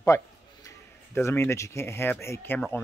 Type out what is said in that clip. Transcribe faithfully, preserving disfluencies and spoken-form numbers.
But it doesn't mean that you can't have a camera on.